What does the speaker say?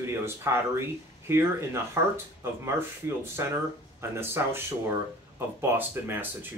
Studios Pottery here in the heart of Marshfield Center on the South Shore of Boston, Massachusetts.